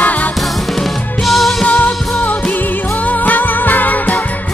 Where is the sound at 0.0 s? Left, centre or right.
Left.